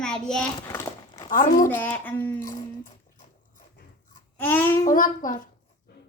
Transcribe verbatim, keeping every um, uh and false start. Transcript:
Ye. Armut. Şimdi hmm, en Orak var.